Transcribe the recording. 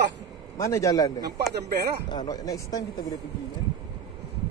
Mana jalan dia? Nampak macam best lah. Ha, next time kita boleh pergi kan.